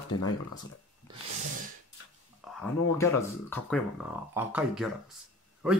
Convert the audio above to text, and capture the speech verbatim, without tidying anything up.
ってないよな、それ。あのギャラズかっこいいもんな。赤いギャラドス。はい。